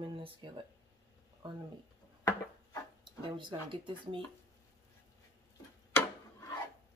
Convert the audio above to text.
In the skillet on the meat. Then we're just going to get this meat.